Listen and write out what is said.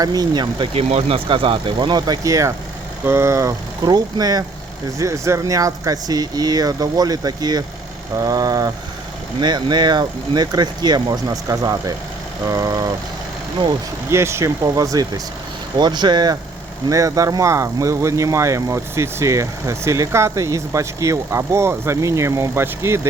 Камінням таким, можна сказати. Воно таке крупне, зернятка ці, і доволі таки не крихке, можна сказати. Ну, є з чим повозитись. Отже, не дарма ми винімаємо всі ці силікати із бачків або замінюємо бачки, де